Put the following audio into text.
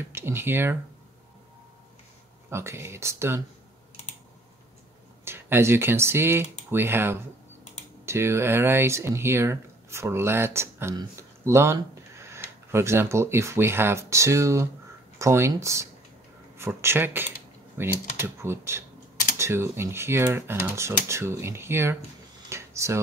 In here. Okay, it's done. As you can see, we have two arrays in here for lat and lon. For example, if we have 2 points for check, we need to put 2 in here and also 2 in here. So